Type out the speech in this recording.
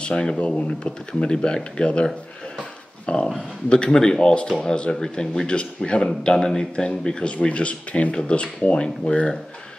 Sangerville when we put the committee back together. The committee all still has everything. We haven't done anything because we just came to this point where